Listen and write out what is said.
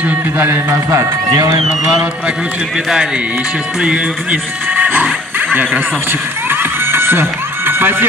Педали назад. Делаем разворот, прокручиваем педали. Еще спрыгиваем вниз. Я красавчик. Все. Спасибо.